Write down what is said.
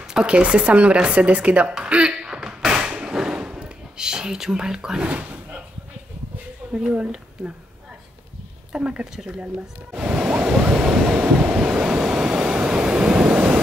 Ok, Sesam nu vrea să se deschidă. Și aici un balcon. Viol, nu. Dar măcar cerul e albastru.